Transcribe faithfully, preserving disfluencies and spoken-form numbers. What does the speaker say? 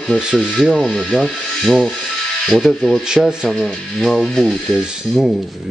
Все сделано, да, но вот эта вот часть, она на лбу, то есть, ну,